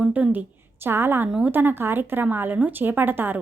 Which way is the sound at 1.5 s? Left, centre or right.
Right.